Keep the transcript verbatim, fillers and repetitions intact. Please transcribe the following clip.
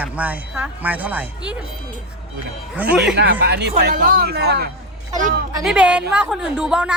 ไม่ไม่เท่าไหร่ ยี่สิบสี่ อันนี้หน้าปะอันนี้ไปกว่าพี่เขาเนี่ย พี่เบนว่าคนอื่นดูเบ้าหน้า